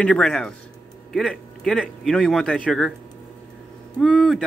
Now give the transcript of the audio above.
Gingerbread house. Get it. Get it. You know you want that sugar. Woo!